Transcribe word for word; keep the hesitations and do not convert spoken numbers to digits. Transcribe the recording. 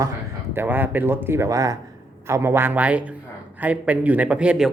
ใช่ครับ แต่ว่าเป็นรถที่แบบว่าเอามาวางไว้ ครับ ให้เป็นอยู่ในประเภทเดียว